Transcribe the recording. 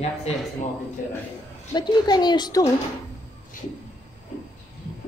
We have same small printer, right? But you can use two.